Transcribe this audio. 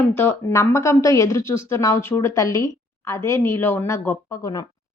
నమ్మకంతో ఎదురు చూస్తున్నావు చూడు తల్లి, అదే నీలో ఉన్న గొప్ప గుణం.